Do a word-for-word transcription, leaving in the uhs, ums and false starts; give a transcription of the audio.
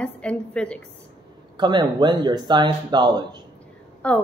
And physics. Come and win your science knowledge. Oh.